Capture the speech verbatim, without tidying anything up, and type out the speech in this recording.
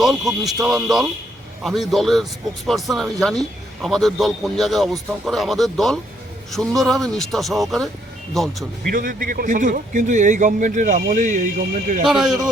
দল খুব নিষ্ঠাবান দল। আমি দলের স্পোক্স পারসন, আমি জানি আমাদের দল কোন জায়গায় অবস্থান করে। আমাদের দল সুন্দরভাবে নিষ্ঠা সহকারে দল চলে। বিরোধীর দিকে কোনো সন্দেহ? কিন্তু কিন্তু এই গভর্নমেন্টের আমলেই, এই গভর্নমেন্টের না না, এটা।